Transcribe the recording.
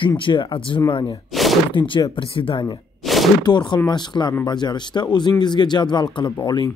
Uchinchi отжимание, to'rtinchi приседание. Bu to'rt xil mashqlarni bajarishda o'zingizga jadval qilib oling.